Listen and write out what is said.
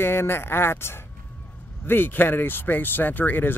In at the Kennedy Space Center. It is